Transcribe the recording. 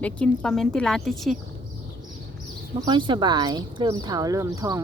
เดี๋ยวกินปลาเมนติลาติชิ ไม่ค่อยสบาย เริ่มเถาเริ่มท้อง